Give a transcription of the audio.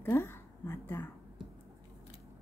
Ke mata.